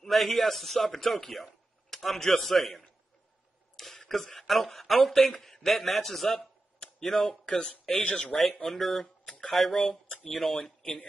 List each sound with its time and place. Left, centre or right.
0.0 s a man's voice: centre
1.3 s a sound: centre
2.3 s a man's voice: centre
8.0 s speech: left
8.6 s a man's voice: centre
9.2 s a sound: left
9.5 s a man's voice: centre